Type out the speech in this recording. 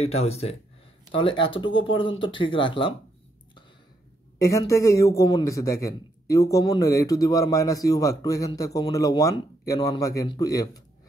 এটা হয়েছে। তাহলে এতটুকু পর্যন্ত ঠিক রাখলাম। এখান থেকে you common নিছে, দেখেন you common নিলে e to the power minus u ভাগ টু, এখান থেকে কমন নিলে one, N one ভাগ N two F.